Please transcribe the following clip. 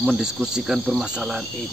Mendiskusikan permasalahan ini.